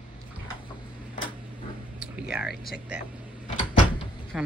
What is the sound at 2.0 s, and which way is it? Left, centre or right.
Speech, centre.